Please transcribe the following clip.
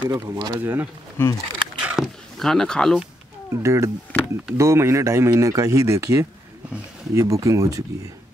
सिर्फ हमारा जो है ना खाना खा लो, 1.5-2 महीने 2.5 महीने का ही देखिए ये बुकिंग हो चुकी है।